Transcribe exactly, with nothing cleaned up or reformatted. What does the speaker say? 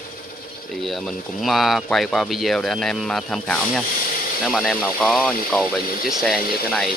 Thì mình cũng quay qua video để anh em tham khảo nha. Nếu mà anh em nào có nhu cầu về những chiếc xe như thế này.